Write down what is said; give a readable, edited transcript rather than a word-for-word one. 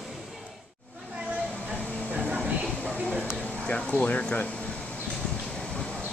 Got a cool haircut.